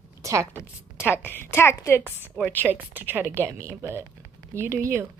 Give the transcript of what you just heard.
tactics or tricks to try to get me, but you do you.